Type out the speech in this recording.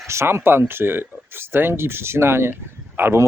Szampan czy wstęgi przycinanie, albo